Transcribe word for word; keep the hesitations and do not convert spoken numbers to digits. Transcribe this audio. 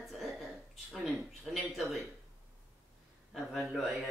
שכנים, שכנים טובים. אבל לא היה.